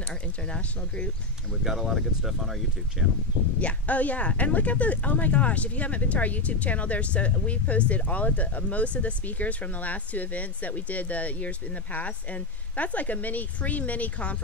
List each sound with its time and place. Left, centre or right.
0.0 s speech: left
1.5 s speech: centre
3.6 s speech: left